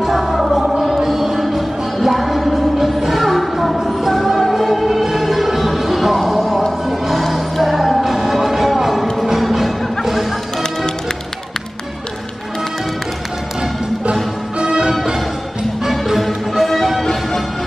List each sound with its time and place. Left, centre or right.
0.0 s music: centre
14.6 s music: right
15.9 s music: centre